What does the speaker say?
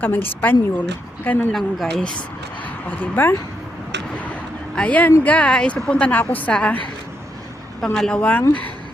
Ka mag-Espanyol. Ganun lang, guys. O, diba? Ayan, guys, pupunta na ako sa pangalawang.